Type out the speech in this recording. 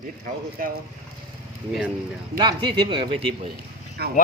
ติดเขาคือเก่า แม่นแล้ว ด้าม40ก็ไปติดบ่ เอ้า